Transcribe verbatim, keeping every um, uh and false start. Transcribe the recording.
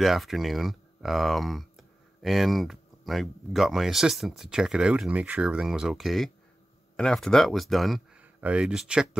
Afternoon. Um, and I got my assistant to check it out and make sure everything was okay. And after that was done, I just checked the